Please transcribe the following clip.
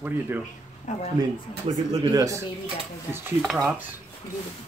What do you do? Oh, well. I mean, look at this. These cheap props.